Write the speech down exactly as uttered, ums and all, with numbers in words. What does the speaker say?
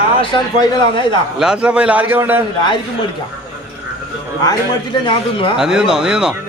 Last and final ആണ് ഇതാ. Last final ആർക്കാ വേണ്ടേ? ആർക്കും മേടിക്കാം. ആരും മേടിച്ചിട്ട് ഞാൻ തിന്നുക. ആ, നീ നിന്നോ, നീ നിന്നോ.